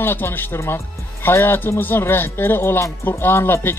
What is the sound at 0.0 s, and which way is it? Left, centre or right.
Speech, left.